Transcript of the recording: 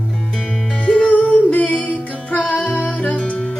You make a product.